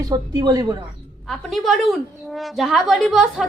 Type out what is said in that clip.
সত্যি বলিব না। আপনি বলুন, যাহা বলিব।